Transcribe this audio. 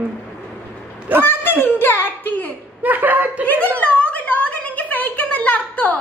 അത് നിന്റെ ആക്ടിങ്. ഇത് ലോക അല്ലെങ്കിൽ ഫേക്ക് എന്നല്ല അർത്ഥം.